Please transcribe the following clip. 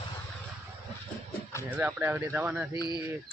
અને હવે આપણે આગળ જવાના છીએ.